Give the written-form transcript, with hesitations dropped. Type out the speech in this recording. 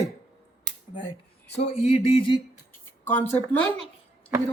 Right. So ఈ DG కాన్సెప్ట్లో.